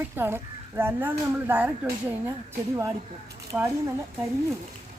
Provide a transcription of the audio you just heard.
ആണ്. അതല്ലാതെ നമ്മൾ ഡയറക്റ്റ് ഒഴിച്ച് കഴിഞ്ഞാൽ ചെടി വാടിപ്പോവും. വാടി നല്ല കരിഞ്ഞു പോകും.